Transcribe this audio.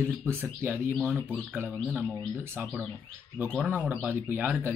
எதிர்ப்பு சக்தி அதிகமான பொருட்களை வந்து நம்ம வந்து சாப்பிடணும். இப்போ கொரோனாவோட பாதிப்பு யாருக்கு?